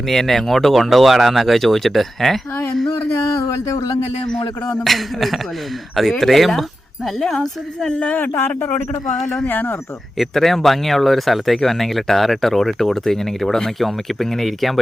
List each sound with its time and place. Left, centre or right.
0.1 s speech: centre
4.8 s speech: centre
7.9 s speech: left
8.4 s a man's voice: left
10.2 s speech: centre